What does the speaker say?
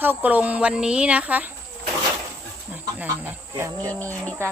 เข้ากรงวันนี้นะคะ นั่นนะมีการ